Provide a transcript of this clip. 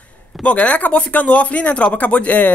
Bom, galera, acabou ficando off ali, né, tropa? Acabou.